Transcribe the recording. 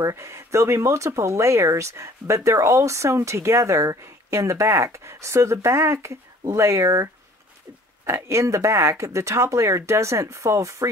There'll be multiple layers, but they're all sewn together in the back. So the back layer, in the back, the top layer doesn't fall free.